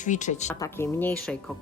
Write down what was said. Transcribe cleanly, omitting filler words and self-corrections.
Ćwiczyć na takiej mniejszej.